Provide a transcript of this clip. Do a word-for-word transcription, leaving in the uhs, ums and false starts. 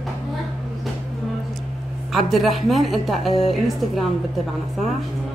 عبد الرحمن، انت آه، انستغرام بتتابعنا صح؟